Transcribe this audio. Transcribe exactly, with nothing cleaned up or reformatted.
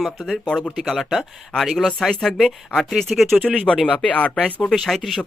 আপনাদের পরবর্তী কালারটা। আর এগুলোর সাইজ থাকবে আটত্রিশ থেকে চৌচল্লিশ বডি মাপে, আর প্রাইস পড়বে সাঁত্রিশশো।